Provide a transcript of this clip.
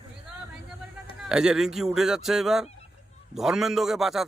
এই যে রিঙ্কি উঠে যাচ্ছে এবার ধর্মেন্দ্রকে বাঁচাতে।